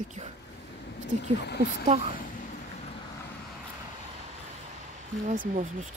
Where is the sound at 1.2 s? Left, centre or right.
Left.